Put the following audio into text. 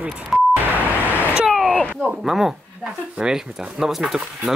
Чао! Мамо, намерихме те. Отново сме тук. На.